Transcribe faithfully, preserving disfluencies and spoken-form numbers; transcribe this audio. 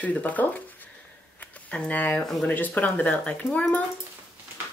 Through the buckle. And now I'm gonna just put on the belt like normal.